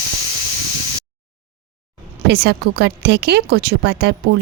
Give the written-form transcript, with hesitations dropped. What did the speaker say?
Pressure cooker থেকে কচু পাতার পুর।